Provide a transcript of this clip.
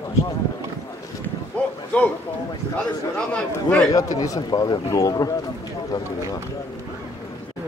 Guro, ja ti nisam palio. Dobro. Tako da.